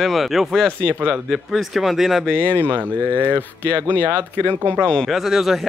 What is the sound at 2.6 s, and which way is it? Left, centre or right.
Speech, right.